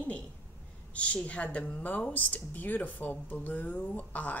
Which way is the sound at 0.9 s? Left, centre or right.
Centre.